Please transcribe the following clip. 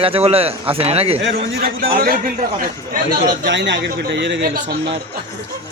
গেছে বলে আসেনি নাকি? আগের ফিল্ডটার কথা ছিল, যাইনি আগের ফিল্ডটা, এর গেল সোমনাথ।